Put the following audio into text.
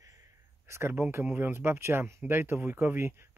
Skarbonkę, mówiąc: babcia, daj to wujkowi.